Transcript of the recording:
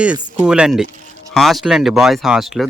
School అండి, hostel అండి, boys hostel.